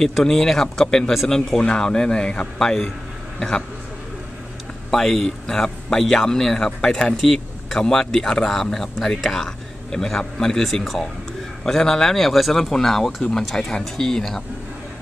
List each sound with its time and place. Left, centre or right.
0.0 s speech: centre
1.1 s speech: centre
1.6 s a man's voice: centre
4.9 s speech: centre